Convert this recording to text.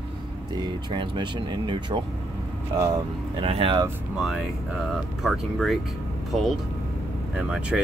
The transmission in neutral, and I have my parking brake pulled and my